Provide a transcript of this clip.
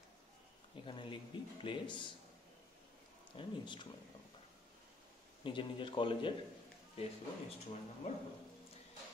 এখানে লিখবি place and instrument number, নিজের নিজের কলেজের প্লেস এবং ইনস্ট্রুমেন্ট নাম্বার হলো।